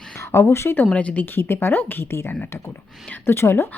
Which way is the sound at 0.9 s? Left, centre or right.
Left.